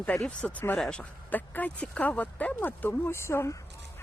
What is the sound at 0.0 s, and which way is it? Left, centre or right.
Speech, left.